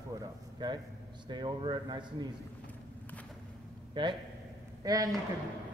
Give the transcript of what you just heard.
Foot up, okay? Stay over it nice and easy. Okay? And you could